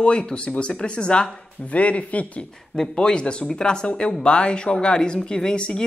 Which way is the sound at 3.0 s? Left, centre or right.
Left.